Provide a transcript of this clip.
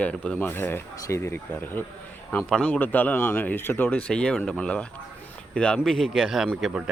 அற்புதமாக செய்திருக்கிறார்கள். நாம் பணம் கொடுத்தாலும் இஷ்டத்தோடு செய்ய வேண்டும் அல்லவா? இது அம்பிகைக்காக அமைக்கப்பட்ட.